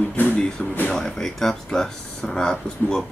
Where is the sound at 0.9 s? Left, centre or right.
Centre.